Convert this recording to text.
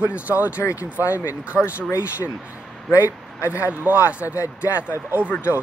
Put in solitary confinement, incarceration, right? I've had loss, I've had death, I've overdosed.